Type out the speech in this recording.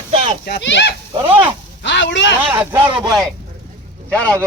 करो. 4000 रुपये, 4000.